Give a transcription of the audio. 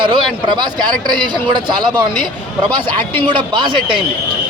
And Prabhas characterisation కూడా చాలా బాగుంది. ప్రభాస్ యాక్టింగ్ కూడా బాగా సెట్ అయింది.